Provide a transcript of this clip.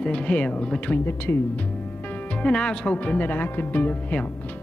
That held between the two, and I was hoping that I could be of help.